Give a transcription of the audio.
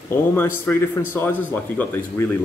Almost three different sizes. Like you got these really